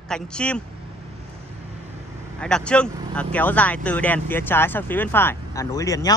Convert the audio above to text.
Cánh chim đặc trưng kéo dài từ đèn phía trái sang phía bên phải, nối liền nhau.